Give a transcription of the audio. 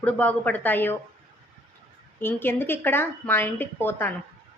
బాగుపడతాయో? ఇంకెందుకిక్కడ? మా ఇంటికి పోతాను.